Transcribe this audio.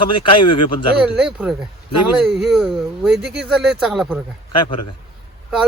मध्ये काय वेगळे पण जाणवते? लय फरक आहे चांगला. हे वैद्यकीचा लय चांगला फरक आहे. काय फरक आहे?